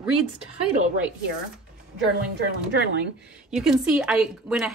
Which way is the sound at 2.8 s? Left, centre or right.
Right.